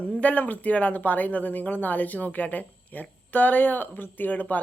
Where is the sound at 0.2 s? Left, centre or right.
Left.